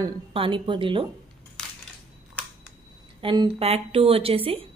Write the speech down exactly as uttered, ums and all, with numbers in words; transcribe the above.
పానీపూరీలు. And pack two వచ్చేసి.